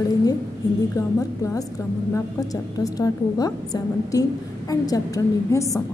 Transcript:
पढ़ेंगे Hindi grammar class. Grammar में आपका चैप्टर स्टार्ट होगा 17 and chapter name है समा।